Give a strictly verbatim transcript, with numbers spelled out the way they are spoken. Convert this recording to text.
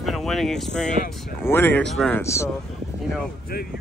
Been a winning experience. Winning experience. So, you know.